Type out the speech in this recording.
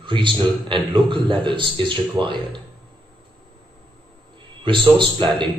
regional and local levels is required. Resource planning.